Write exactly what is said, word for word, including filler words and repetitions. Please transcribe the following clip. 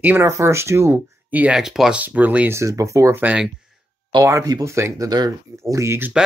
Even our first two E X Plus releases before Fang, a lot of people think that they're leagues better.